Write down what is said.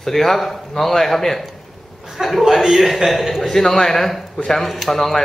สวัสดีครับ น้องอะไรครับเนี่ย หันหัวดีเลย ชื่อน้องอะไรนะครูแชมป์เขาน้องอะไร